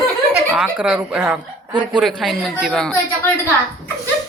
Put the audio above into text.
11 रुपये. हा कुरकुरे खाईन म्हणते बघा. चॉकलेट खा.